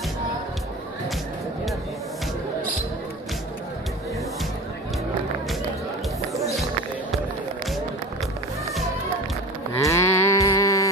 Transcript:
(no speech)